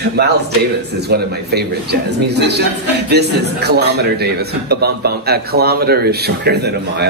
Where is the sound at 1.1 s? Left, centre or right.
Right.